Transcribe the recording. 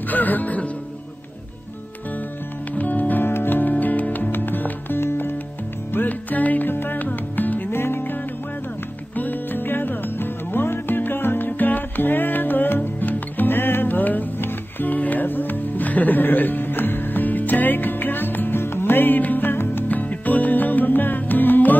Well, you take a feather in any kind of weather, you put it together, and what have you got? You got heaven, heaven, heaven. Great. You take a cat, maybe fat, you put it on the mat, and what